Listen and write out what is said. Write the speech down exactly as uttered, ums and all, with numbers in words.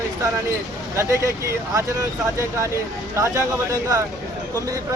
ఇస్తానని గద్దెకెక్కి ఆచరణకు సాధ్యం కాని రాజ్యాంగబద్ధంగా తొమ్మిది.